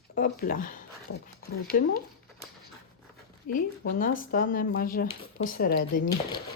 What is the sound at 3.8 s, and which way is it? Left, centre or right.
A woman's voice, left.